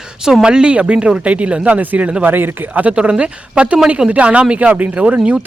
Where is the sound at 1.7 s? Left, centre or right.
Right.